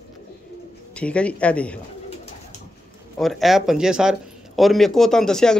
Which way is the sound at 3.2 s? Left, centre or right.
Centre.